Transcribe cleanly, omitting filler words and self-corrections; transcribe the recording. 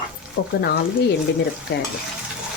ఒక 4 ఎండుమిరపకాయలు.